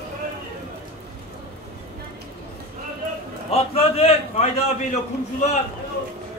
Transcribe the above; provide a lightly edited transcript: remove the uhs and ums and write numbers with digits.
Patladık. Haydi abi lokumcular.